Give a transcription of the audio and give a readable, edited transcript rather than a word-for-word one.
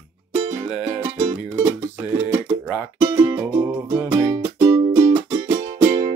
Let the music rock over me.